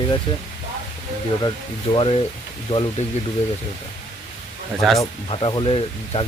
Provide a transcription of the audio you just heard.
গেছে, দিয়ে ওটা জোয়ারে জল উঠে গিয়ে ডুবে গেছে ওটা। আচ্ছা। ভাটা হলে।